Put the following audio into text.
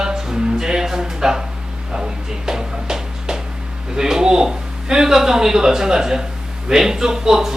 존재한다 라고 이제 기억하면 되겠죠. 그래서 요거 표현값 정리도 마찬가지야. 왼쪽 거 두